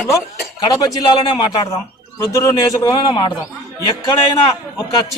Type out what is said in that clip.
కడప జిల్లాలోనే మాట్లాడదాం, ప్రొద్దుటూరు నియోజకవర్గంలోనే మాట్లాడదాం. ఎక్కడైనా ఒక